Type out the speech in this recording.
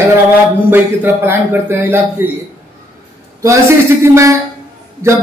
हैदराबाद, मुंबई की तरफ पलायन करते हैं इलाज के लिए। तो ऐसी स्थिति में जब